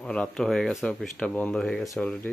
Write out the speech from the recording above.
রাত্র হয়ে গেছে, অফিসটা বন্ধ হয়ে গেছে অলরেডি।